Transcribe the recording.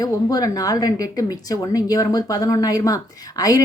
9 4 2 8, மிச்சம் 1. இங்கே வரும்போது 11 ஆயிருமா? ஐ.